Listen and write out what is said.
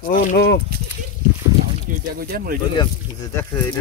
ও no.